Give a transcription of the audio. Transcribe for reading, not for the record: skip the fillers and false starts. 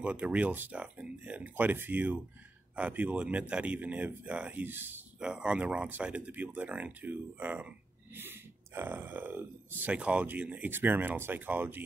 About the real stuff, and quite a few people admit that, even if he's on the wrong side of the people that are into psychology and experimental psychology.